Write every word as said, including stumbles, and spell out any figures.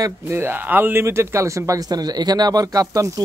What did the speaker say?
Unlimited collection পাকিস্তানের। এখানে আবার কাপ্তান টু।